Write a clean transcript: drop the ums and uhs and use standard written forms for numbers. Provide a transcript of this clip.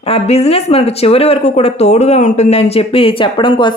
ఆ బిజినెస్ మనకు చివరి వరకు కూడా తోడుగా ఉంటుందని చెప్పి చెప్పడం కోసం.